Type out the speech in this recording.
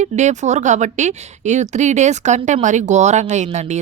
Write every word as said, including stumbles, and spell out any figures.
Day four కాబట్టి ఈ three days కంటే మరీ ఘోరంగా అయిందండి.